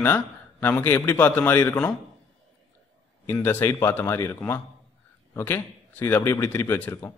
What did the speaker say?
நமக்கு எப்படி பார்த்த மாதிரி இருக்கணும்? இந்த சைடு பார்த்த மாதிரி இருக்குமா? ஓகே, ஸோ இது அப்படியே இப்படி திருப்பி வச்சுருக்கோம்.